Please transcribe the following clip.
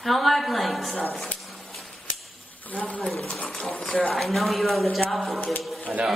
How am I playing? Stop. I'm not playing, officer. I know you have a job to do. I know.